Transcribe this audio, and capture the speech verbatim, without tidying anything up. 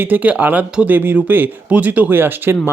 থেকে আরাধ্য দেবী রূপে পূজিত হয়ে আসছেন।